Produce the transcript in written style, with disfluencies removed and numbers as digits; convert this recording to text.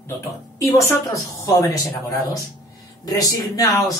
Doctor. Y vosotros, jóvenes enamorados, resignaos.